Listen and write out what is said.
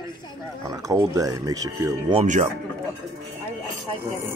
On a cold day, it makes you feel, warms you up.